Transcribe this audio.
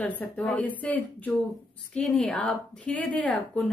कर सकते हो। इससे जो स्किन है आप धीरे धीरे आपको।